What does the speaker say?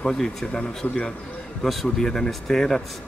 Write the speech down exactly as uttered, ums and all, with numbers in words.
Pozicije da nam sudija dosudi jedanaesterac.